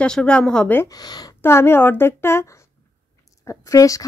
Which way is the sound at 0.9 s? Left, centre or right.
Left.